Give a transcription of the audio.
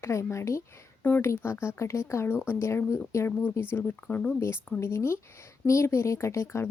Try ಮಾಡಿ ನೋಡಿರಿ. ಇವಾಗ ಕಡಲೆಕಾಳು ಒಂದು 2-3 ವಿಸಿಲ್ ಬಿಟ್ಕೊಂಡು ಬೇಯಿಸ್ಕೊಂಡಿದ್ದೀನಿ. ನೀರು ಬೇರೆ, ಕಡಲೆಕಾಳು.